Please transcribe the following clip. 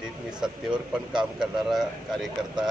मी सत्तेवर पण काम करणारा कार्यकर्ता.